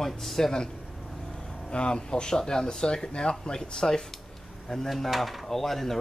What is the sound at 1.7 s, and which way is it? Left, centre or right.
Speech, left.